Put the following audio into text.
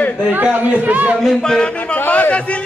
Dedicada muy especialmente. Para mi mamá Cecilia.